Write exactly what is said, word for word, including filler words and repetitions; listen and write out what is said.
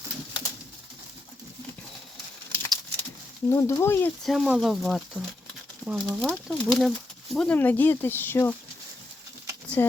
Ну, двоє це маловато. Маловато. Будемо будем надіятися, що це.